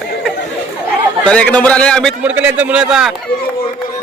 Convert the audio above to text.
तर एक नंबर आले अमित मुडकल यांच्या मुलाचा.